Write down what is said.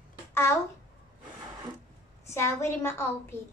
أو شاورما أو بيتزا.